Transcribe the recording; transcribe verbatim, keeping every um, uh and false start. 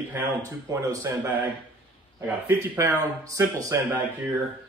Pound two point oh sandbag. I got a fifty pound simple sandbag here.